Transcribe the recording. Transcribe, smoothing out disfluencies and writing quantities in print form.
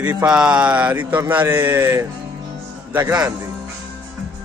Rifà ritornare da grandi.